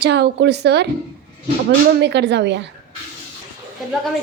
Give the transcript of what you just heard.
चहा उकळूसर आपण मम्मीकडे जाऊया. तर बघा.